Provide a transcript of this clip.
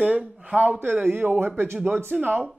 router aí ou repetidor de sinal.